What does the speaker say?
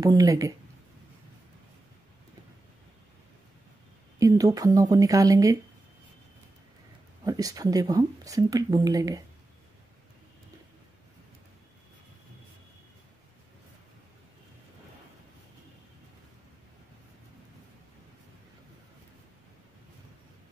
बुन लेंगे। इन दो फंदों को निकालेंगे और इस फंदे को हम सिंपल बुन लेंगे।